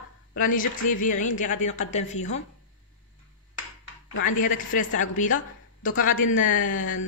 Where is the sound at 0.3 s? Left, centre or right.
Left.